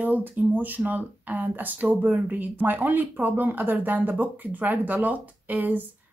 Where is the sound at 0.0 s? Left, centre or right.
Right.